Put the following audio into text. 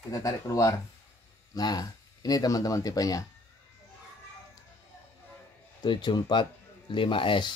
Kita tarik keluar. Nah, ini teman-teman tipenya 745S.